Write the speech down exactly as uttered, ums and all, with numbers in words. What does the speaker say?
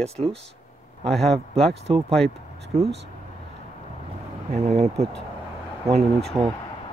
Gets loose. I have black stovepipe screws, and I'm gonna put one in each hole.